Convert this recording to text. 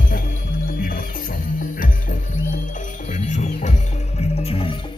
Inaksan Eko. Remixer by DJ.